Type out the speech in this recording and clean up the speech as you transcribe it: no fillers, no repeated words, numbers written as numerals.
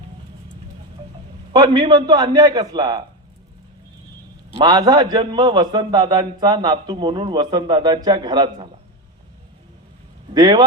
पण मी म्हणतो, अन्याय कसला? माझा जन्म वसंतदादांचा नातू म्हणून वसंतदादांच्या घरात झाला. देवा.